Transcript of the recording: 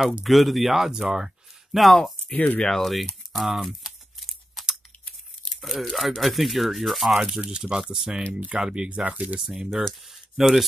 How good the odds are. Now, here's reality. I think your odds are just about the same. Got to be exactly the same. Notice.